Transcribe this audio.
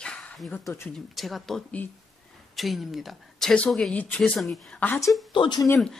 야, 이것도 주님, 제가 또 이 죄인입니다. 제 속에 이 죄성이 아직도 주님.